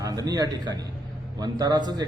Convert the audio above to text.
नांदणी या ठिकाणी वंताराचंच.